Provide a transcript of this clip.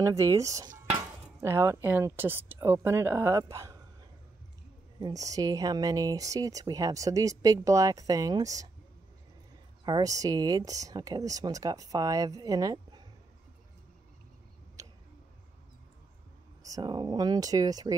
One of these out and just open it up and see how many seeds we have. So these big black things are seeds. Okay, this one's got 5 in it. So 1, 2, 3,